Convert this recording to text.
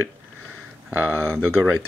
They'll go right